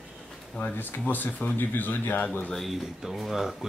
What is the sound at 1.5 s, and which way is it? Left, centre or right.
Speech, left.